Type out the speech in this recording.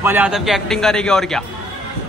गोपाल यादव की एक्टिंग करेगी और क्या।